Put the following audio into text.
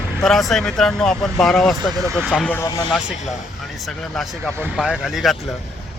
तर असं आहे मित्रांनो, आपण 12 वाजता गेलो होतो चांदवडवरनं नाशिकला आणि सगळं नाशिक आपण पायाखाली घातलं.